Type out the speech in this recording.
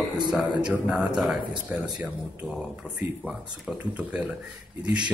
Questa giornata che spero sia molto proficua, soprattutto per i discepoli.